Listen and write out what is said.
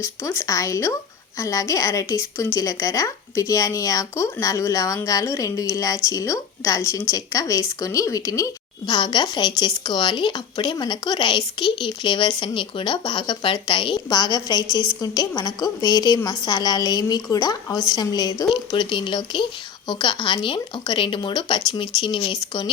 Spoons oil, అలాగే అర tea spoon జీలకర్ర, బిర్యానీ ఆకు, 4 లవంగాలు, 2 ఇలాచీలు, దాల్చిన చెక్క వేసుకొని వీటిని బాగా ఫ్రై చేసుకోవాలి. అప్పుడే మనకు రైస్కి ఈ ఫ్లేవర్స్ అన్నీ కూడా బాగా పడతాయి. బాగా ఫ్రై చేసుకుంటే మనకు వేరే మసాలాలు ఏమీ కూడా అవసరం లేదు. ఇప్పుడు దీనిలోకి ఒక ఆనియన్, ఒక 2-3 పచ్చిమిర్చిని వేసుకొని.